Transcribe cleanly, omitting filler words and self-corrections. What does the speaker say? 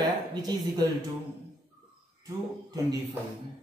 Which is equal to 225.